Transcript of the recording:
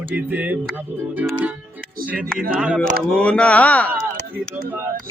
যে ভাবনা সেদিন আর পাবো না। ছিল।